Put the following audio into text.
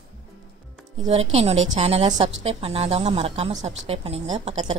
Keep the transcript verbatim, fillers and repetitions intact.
இது வரைக்கும் என்னுடைய சேனலை சப்ஸ்கிரைப் பண்ணாதவங்க மறக்காமல் சப்ஸ்கிரைப் பண்ணுங்கள். பக்கத்தில்.